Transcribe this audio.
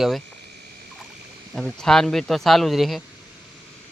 હવે છાનબીન તો ચાલુ જ રહે.